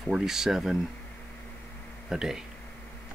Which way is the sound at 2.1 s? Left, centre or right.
Centre.